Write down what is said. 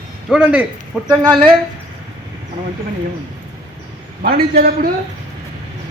చూడండి, పుట్టంగానే మన ఒంటి మీద ఏముంది, మరణించేటప్పుడు.